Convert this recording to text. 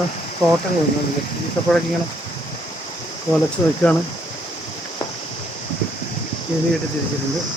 തോട്ടങ്ങളുണ്ട്. ഈത്തപ്പഴമൊക്കെ ഇങ്ങനെ കൊലച്ച് നിൽക്കുകയാണ്. എലിയിട്ട് തിരിച്ചിട്ടുണ്ട്.